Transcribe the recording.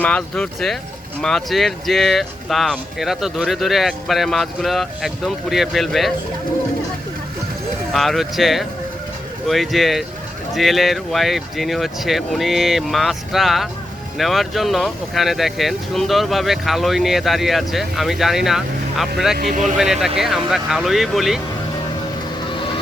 মাছ ধরছে, মাছের যে দাম, এরা তো ধরে ধরে একবারে মাছগুলো একদম পুড়িয়ে ফেলবে। আর হচ্ছে ওই যে জেলের ওয়াইফ যিনি হচ্ছে, উনি মাছটা নেওয়ার জন্য ওখানে দেখেন সুন্দরভাবে খালই নিয়ে দাঁড়িয়ে আছে। আমি জানি না আপনারা কি বলবেন এটাকে, আমরা খালই বলি।